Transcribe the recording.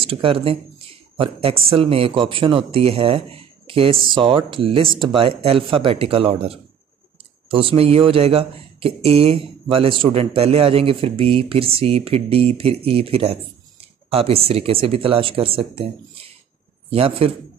कर दें और एक्सेल में एक ऑप्शन होती है कि sort list by alphabetical order, तो उसमें ये हो जाएगा कि ए वाले स्टूडेंट पहले आ जाएंगे, फिर बी, फिर सी, फिर डी, फिर ई, फिर एफ। आप इस तरीके से भी तलाश कर सकते हैं। या फिर।